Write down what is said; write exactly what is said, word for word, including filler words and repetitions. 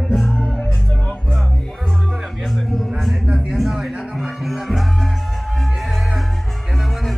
Chingón, pura, pura rolita de ambiente. La neta sí anda bailando machín la raza. Mira, mira, ya anda bueno el